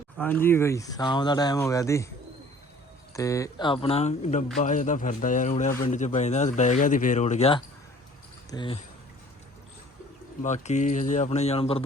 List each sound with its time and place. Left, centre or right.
0.2 s speech: centre
3.2 s a man's voice: centre
10.4 s a man's voice: left